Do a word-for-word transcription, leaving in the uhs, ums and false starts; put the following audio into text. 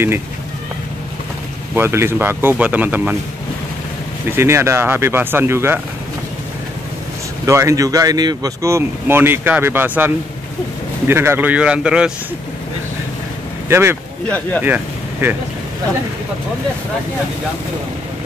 Ini buat beli sembako buat teman-teman. Di sini ada Habib Hasan juga. Doain juga ini bosku mau nikah Habib Hasan biar nggak keluyuran terus. Ya Bib? Iya, iya. Iya, iya.